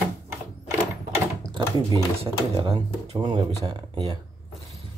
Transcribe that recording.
Tapi bisa tuh jalan, cuman nggak bisa, iya.